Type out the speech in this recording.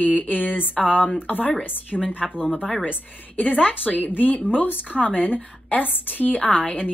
Is a virus, human papillomavirus. It is actually the most common STI in the